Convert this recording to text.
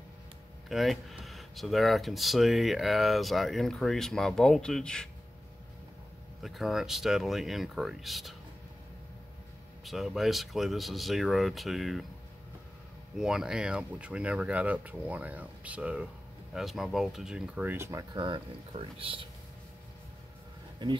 Okay, so there I can see as I increase my voltage, the current steadily increased. So basically this is 0 to 1 amp, which we never got up to 1 amp. So as my voltage increased, my current increased. And you